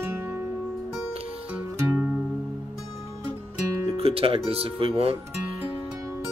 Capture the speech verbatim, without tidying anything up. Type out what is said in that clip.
We could tag this if we want.